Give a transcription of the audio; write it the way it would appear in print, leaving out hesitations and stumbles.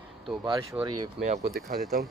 तो बारिश हो रही है, मैं आपको दिखा देता हूँ।